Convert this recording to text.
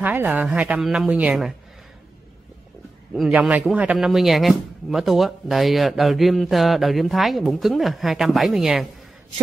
Thái là 250.000 nè. Dòng này cũng 250.000 ha, mở tua á. Đời Dream Thái bụng cứng nè, 270.000.